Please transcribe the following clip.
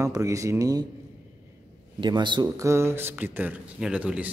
Pergi sini, dia masuk ke splitter. Sini ada tulis.